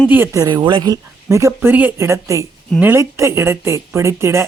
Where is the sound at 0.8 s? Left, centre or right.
Right.